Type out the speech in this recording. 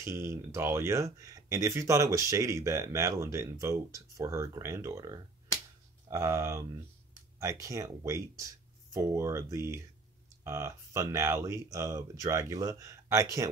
Team Dahlia. And if you thought it was shady that Madeline didn't vote for her granddaughter, I can't wait for the finale of Dragula. I can't